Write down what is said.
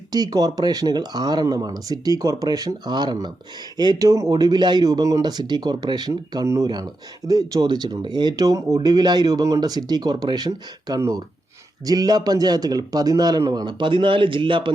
City കോർപ്പറേഷനുകൾ 6 എണ്ണമാണ്. City corporation 6 എണ്ണം. ഏറ്റവും ഒടുവിലായി രൂപം കൊണ്ട സിറ്റി കോർപ്പറേഷൻ കണ്ണൂരാണ്. ഇത് ചോദിച്ചിട്ടുണ്ട്. ഏറ്റവും ഒടുവിലായി രൂപം കൊണ്ട സിറ്റി കോർപ്പറേഷൻ കണ്ണൂർ. ജില്ലാ പഞ്ചായത്തുകൾ 14 എണ്ണമാണ്. 14 ജില്ലാ.